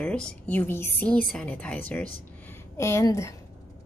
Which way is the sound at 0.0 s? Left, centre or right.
Centre.